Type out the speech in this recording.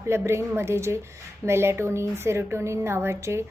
आपल्या ब्रेनमध्ये जे melatonin, serotonin नावाचे.